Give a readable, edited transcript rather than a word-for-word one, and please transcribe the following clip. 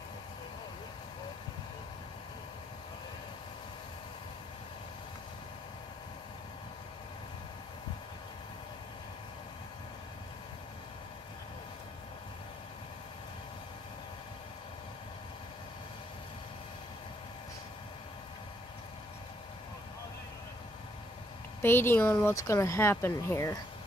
Debating on what's going to happen here.